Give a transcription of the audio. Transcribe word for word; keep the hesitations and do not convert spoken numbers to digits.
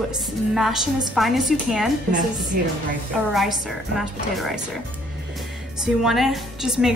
Smash them as fine as you can. This is Mashed potato ricer. A ricer, mashed potato ricer. So you wanna just make